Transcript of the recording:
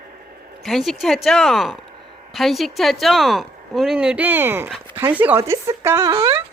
간식 찾아? 간식 찾아? 우리 누리 간식 어디 있을까?